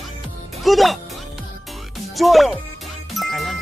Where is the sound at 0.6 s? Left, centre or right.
Centre.